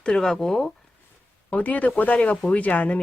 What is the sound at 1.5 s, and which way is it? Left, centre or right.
A woman's voice, left.